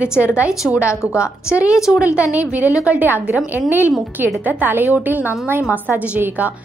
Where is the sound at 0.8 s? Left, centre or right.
Left.